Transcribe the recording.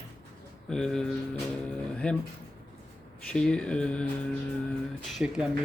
Hem şeyi çiçeklenmeyi.